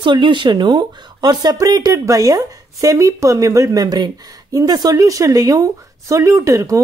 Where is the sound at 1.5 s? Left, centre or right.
Right.